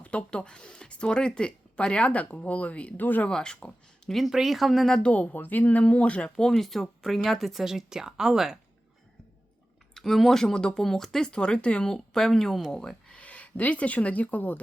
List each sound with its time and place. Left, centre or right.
0.0 s speech: left
3.0 s speech: left
3.2 s speech: centre
4.3 s speech: centre
5.0 s speech: left
6.4 s speech: centre
9.9 s speech: centre
13.1 s speech: left